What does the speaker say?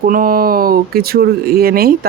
কোনো কিছুর ইয়ে নেই।